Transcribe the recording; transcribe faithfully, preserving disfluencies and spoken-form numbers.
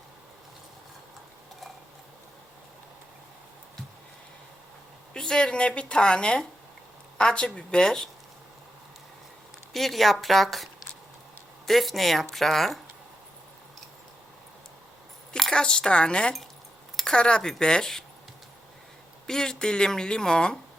Üzerine bir tane acı biber, bir yaprak defne yaprağı, birkaç tane karabiber, bir dilim limon.